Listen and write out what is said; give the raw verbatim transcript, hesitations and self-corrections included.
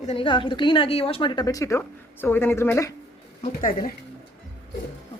ಇದನ್ನೀಗ ಇದು ಕ್ಲೀನಾಗಿ wash ಮಾಡಿಟ್ಟ bedsheet. So ಇದನ್ನು ಇದ್ರ ಮೇಲೆ ಮುಚ್ತಾ ಇದ್ದೇನೆ.